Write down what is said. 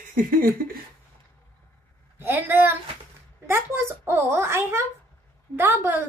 And that was all. I have double